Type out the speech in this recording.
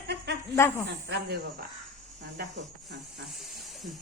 दाखव. रामदेव बाबा. हा, दाखव. हा, हा.